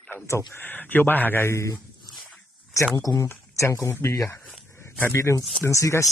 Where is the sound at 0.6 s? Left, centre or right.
Left.